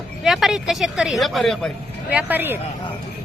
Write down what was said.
व्यापारी आहेत का शेतकरी आहेत? व्यापारी, व्यापारी. व्यापारी आहेत.